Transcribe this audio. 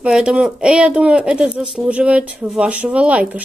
Поэтому я думаю, это заслуживает вашего лайка.